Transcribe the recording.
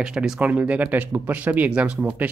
Extra discount मिल जाएगा। Text book पर सभी एग्जाम्स के मॉक टेस्ट।